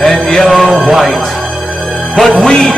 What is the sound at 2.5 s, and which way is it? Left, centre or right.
Speech, centre.